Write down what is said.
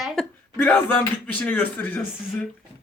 Birazdan bitmişini göstereceğiz size.